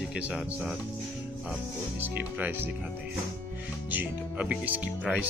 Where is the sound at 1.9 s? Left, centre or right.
Right.